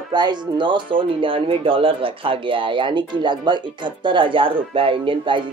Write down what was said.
Price $999 रखा गया है, यानी कि लगभग 71,000 रुपये इंडियन प्राइस।